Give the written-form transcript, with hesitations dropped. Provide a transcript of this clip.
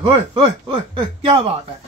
होए होए होए, क्या बात है।